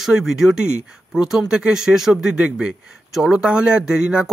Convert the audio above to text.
অবশ্যই ভিডিওটি প্রথম থেকে শেষ অবধি দেখবে। চলো তাহলে আর দেরি না।